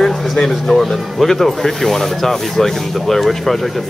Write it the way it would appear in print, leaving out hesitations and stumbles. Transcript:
His name is Norman. Look at the creepy one on the top. He's like in the Blair Witch Project at the